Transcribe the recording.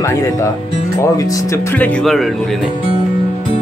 많이 됐다. 아, 이거 진짜 플랫 유발 노래네.